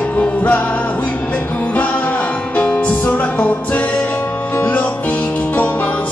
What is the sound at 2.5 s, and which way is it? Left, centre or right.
Music, left.